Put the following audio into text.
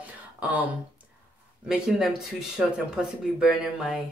making them too short and possibly burning my